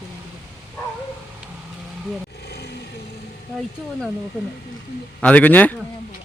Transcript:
കഴിച്ചു പോകുന്ന നോക്കുന്നു. അത് കുഞ്ഞെ.